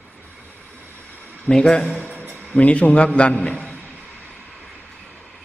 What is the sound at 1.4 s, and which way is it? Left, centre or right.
Speech, centre.